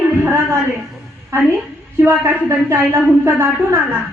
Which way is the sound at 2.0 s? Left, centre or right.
Right.